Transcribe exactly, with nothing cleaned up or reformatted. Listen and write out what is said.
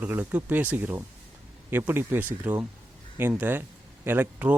அவர்களுக்கு பேசுகிறோம். எப்படி பேசுகிறோம்? இந்த எலக்ட்ரோ.